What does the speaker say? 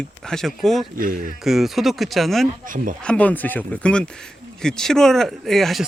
하셨고 예. 그 소독 끝장은 한 번. 한 번 쓰셨고요. 그러면 그 7월에 하셨.